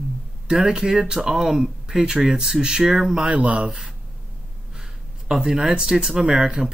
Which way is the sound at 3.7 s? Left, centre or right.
Centre.